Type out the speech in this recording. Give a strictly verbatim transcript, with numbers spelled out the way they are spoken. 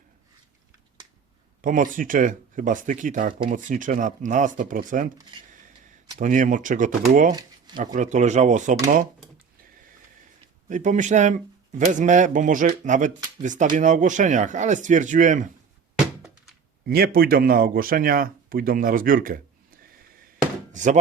Pomocnicze chyba styki, tak, pomocnicze na, na sto procent. To nie wiem, od czego to było. Akurat to leżało osobno. No i pomyślałem, wezmę, bo może nawet wystawię na ogłoszeniach, ale stwierdziłem, nie pójdą na ogłoszenia, pójdą na rozbiórkę. Zobacz.